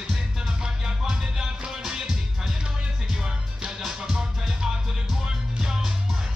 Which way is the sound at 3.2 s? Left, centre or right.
Right.